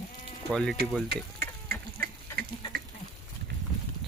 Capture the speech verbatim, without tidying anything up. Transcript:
Quality बोलते.